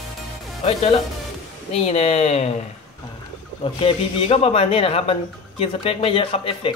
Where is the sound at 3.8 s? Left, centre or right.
Left.